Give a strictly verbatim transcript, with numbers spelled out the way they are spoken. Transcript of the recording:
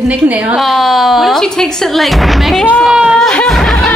Nickname. What if she takes it like Megatron?